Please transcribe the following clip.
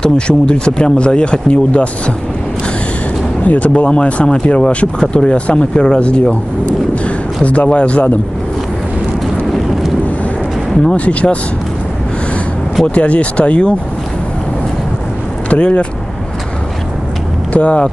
Потом еще умудриться прямо заехать не удастся. И это была моя самая первая ошибка, которую я самый первый раз сделал, сдавая задом. Но сейчас вот я здесь стою, трейлер. Так.